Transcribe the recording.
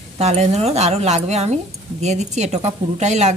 তালের রস আরও লাগবে, আমি দিয়ে দিচ্ছি, এটকা পুরোটাই লাগবে।